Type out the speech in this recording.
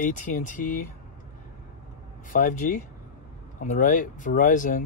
AT&T 5G on the right, Verizon.